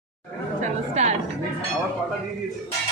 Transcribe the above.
চলো স্টার্ট। আবার পাটা দিয়ে দিয়েছে।